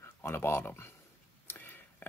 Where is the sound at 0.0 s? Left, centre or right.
Left.